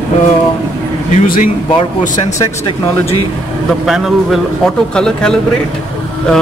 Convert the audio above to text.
Using Barco Sensex technology, the panel will auto color calibrate.